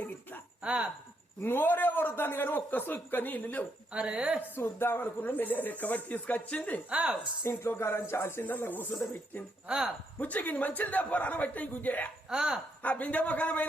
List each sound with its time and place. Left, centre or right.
0.0 s a sound: left
0.6 s speech: right
1.5 s a man's voice: left
3.9 s speech: right
4.5 s a man's voice: left
6.9 s speech: right
7.4 s speech: left
8.4 s a man's voice: left
9.6 s speech: centre
10.2 s a man's voice: left
12.3 s speech: centre
12.8 s a man's voice: left